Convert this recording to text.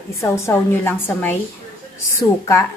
Isawsaw nyo lang sa may suka.